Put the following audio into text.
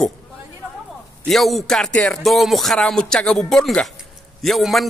Yow Carter, doomu xaraamu caga bu bon nga yow man.